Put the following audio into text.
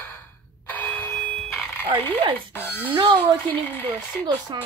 Alright, you guys know I can't even do a single song.